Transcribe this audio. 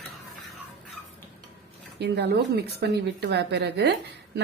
இந்த அளவுக்கு மிக்ஸ் பண்ணி விட்டு பிறகு.